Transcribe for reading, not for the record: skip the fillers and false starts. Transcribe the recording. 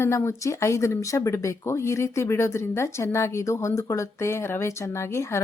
ಮುಚ್ಚಿ 5 ನಿಮಿಷ ಬಿಡಬೇಕು. ಈ ರೀತಿ ಬಿಡೋದ್ರಿಂದ ಚೆನ್ನಾಗಿ ಇದು ಹೊಂದ್ಕೊಳ್ಳುತ್ತೆ, ರವೆ ಚೆನ್ನಾಗಿ.